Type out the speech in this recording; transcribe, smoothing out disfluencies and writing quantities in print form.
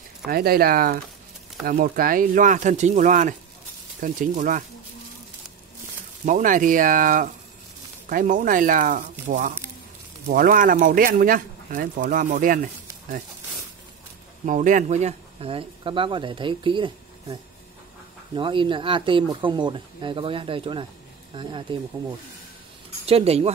Đấy, đây là một cái loa, thân chính của loa này, thân chính của loa. Mẫu này thì cái mẫu này là vỏ loa là màu đen luôn nhá. Đấy, vỏ loa màu đen này. Đây. Màu đen luôn nhá. Đấy, các bác có thể thấy kỹ này. Đây. Nó in là AT101 này. Đây các bác nhá, đây chỗ này. Đấy, AT101. Trên đỉnh có.